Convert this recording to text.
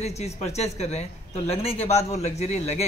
चीज़ purchase कर रहे हैं तो लगने के बाद वो लग्जरी लगे।